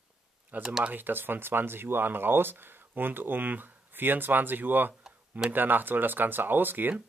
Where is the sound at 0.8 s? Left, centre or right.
Right.